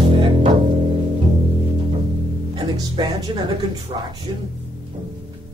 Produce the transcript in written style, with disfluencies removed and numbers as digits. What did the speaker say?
Effect, an expansion and a contraction.